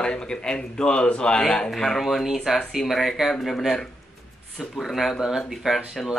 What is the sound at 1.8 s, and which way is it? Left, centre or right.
Speech, centre.